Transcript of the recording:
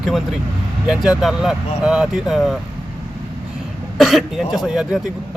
मुख्यमंत्री यांच्या दालनात यांच्या सह्याद्री.